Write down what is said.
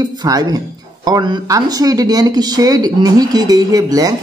5 है और अनशेडेड यानी कि शेड नहीं की गई है ब्लैंक।